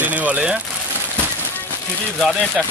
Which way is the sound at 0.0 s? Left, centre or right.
Centre.